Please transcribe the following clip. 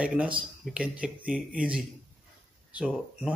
Diagnose, we can check the easy. So no.